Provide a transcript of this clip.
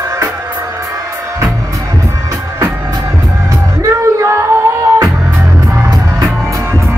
New York!